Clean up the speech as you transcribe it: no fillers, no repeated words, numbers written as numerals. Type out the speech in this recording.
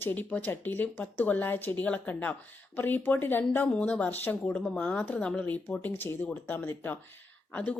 ചെടി ഇപ്പോൾ ചട്ടിയിൽ 10 കൊല്ലമായ ചെടികളൊക്കെ ഉണ്ടാവും. അപ്പോൾ റീപോർട്ട് 2-3 വർഷം കൂടുമ്പോൾ മാത്രം നമ്മൾ റീപോട്ടിങ് ചെയ്ത് കൊടുത്താൽ മതി കേട്ടോ. അത്.